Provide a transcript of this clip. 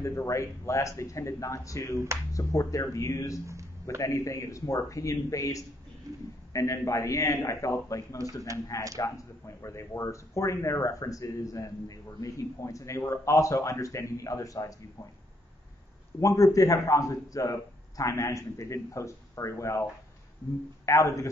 To write less. They tended not to support their views with anything. It was more opinion-based. And then by the end, I felt like most of them had gotten to the point where they were supporting their references and they were making points, and they were also understanding the other side's viewpoint. One group did have problems with time management. They didn't post very well. Out of the